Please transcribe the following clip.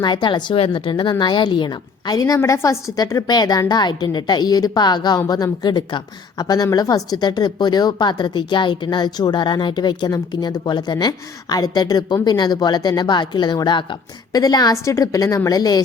നന്നായി തിളച്ച് വന്നിട്ടുണ്ട്. നന്നായി അലിയണം. അരി നമ്മുടെ ഫസ്റ്റത്തെ ട്രിപ്പ് ഏതാണ്ട് ആയിട്ടുണ്ട് കേട്ടോ. ഈ ഒരു പാകമാകുമ്പോൾ നമുക്ക് എടുക്കാം. അപ്പം നമ്മൾ ഫസ്റ്റത്തെ ട്രിപ്പ് ഒരു പാത്രത്തേക്ക് ആയിട്ടുണ്ട്. അത് ചൂടാറാനായിട്ട് വെക്കാം. നമുക്കിനി അതുപോലെ തന്നെ അടുത്ത ട്രിപ്പും പിന്നെ അതുപോലെ തന്നെ ബാക്കിയുള്ളതും കൂടെ ആക്കാം. അപ്പോൾ ഇത് ലാസ്റ്റ് ട്രിപ്പിൽ നമ്മൾ